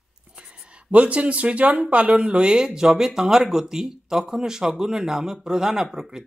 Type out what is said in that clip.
বলছেন সৃজন পালন লয়ে যবে তাঁর গতি, তখন সগুণ নাম প্রধানা প্রকৃতি।